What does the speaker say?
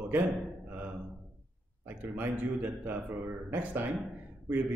Again, I'd like to remind you that for next time, we'll be